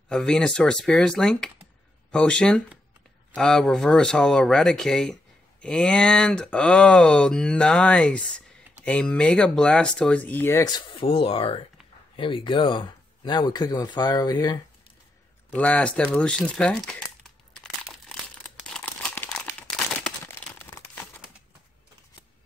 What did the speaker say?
A Venusaur Spirit Link, Potion, Reverse Holo Eradicate, and oh, nice, a Mega Blastoise EX Full Art. Here we go. Now we're cooking with fire over here. Last Evolutions pack.